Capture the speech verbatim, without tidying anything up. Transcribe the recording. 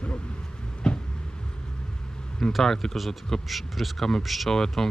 No tak, tylko że tylko pryskamy pszczołę tą.